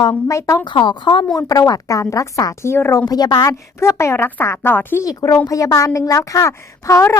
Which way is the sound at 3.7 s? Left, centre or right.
Left.